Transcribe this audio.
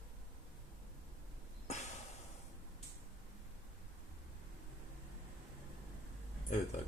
Evet.